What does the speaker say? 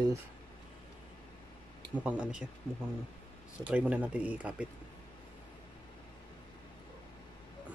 Mukhang ano siya, mukhang, so try muna natin ikapit.